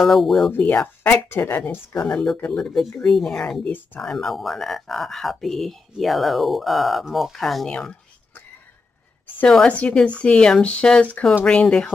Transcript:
Yellow will be affected and it's going to look a little bit greener, and this time I want a happy yellow Mokanium. So as you can see, I'm just covering the